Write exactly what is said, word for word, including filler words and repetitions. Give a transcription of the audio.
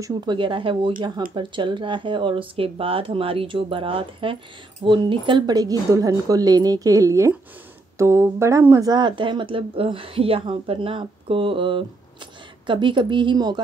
Shoot वगैरह है वो यहाँ पर चल रहा है और उसके बाद हमारी जो बारात है वो निकल पड़ेगी दुल्हन को लेने के लिए। तो बड़ा मज़ा आता है, मतलब यहाँ पर ना आपको कभी कभी ही मौका।